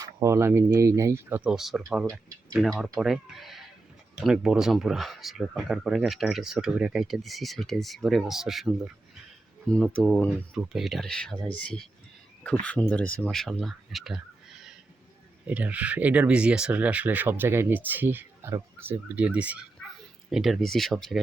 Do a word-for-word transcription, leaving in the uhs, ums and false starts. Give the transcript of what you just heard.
ফল আমি নেই নাই, গত বছর ফল নেওয়ার পরে অনেক বড় জাম্বুরা ছিল, পাকার পরে গাছটা ছোটো করে কাইটা দিছি, সাইটা দিছি, পরে বছর সুন্দর নতুন রূপে এটারে সাজাইছি, খুব সুন্দর হয়েছে মাশাল্লাহ গাছটা। এটার এটার বিজি আসলে আসলে সব জায়গায় নিচ্ছি, আর ভিডিও দিছি, এটার বিজি সব জায়গায়।